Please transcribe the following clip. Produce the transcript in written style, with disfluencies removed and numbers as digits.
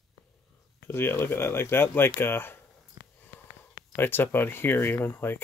Because yeah, look at that. Like that, like lights up out here even. Like.